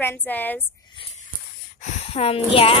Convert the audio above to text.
Princess. Yeah.